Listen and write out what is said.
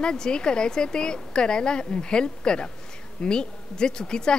जे करायचं आहे ते करायला हेल्प करा. मी जे चुकीचं.